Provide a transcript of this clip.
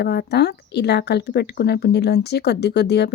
తర్వాత ఇలా కలిపి పెట్టుకున్న పిండిలోంచి కొద్ది కొద్దిగా.